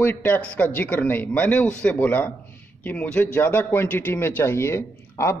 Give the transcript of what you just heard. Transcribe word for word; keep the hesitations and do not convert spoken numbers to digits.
कोई टैक्स का जिक्र नहीं। मैंने उससे बोला कि मुझे ज़्यादा क्वांटिटी में चाहिए, आप।